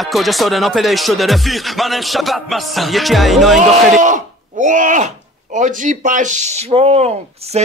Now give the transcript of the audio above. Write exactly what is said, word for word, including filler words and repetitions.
کجا سورنا play شده رفیق من امشب بد مستم. یکی اینا انگار خیلی واه آجی پشمام.